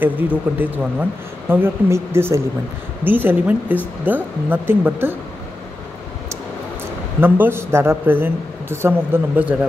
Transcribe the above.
Every row contains 1 1. Now you have to make this element. This element is the nothing but the numbers that are present, the sum of the numbers that are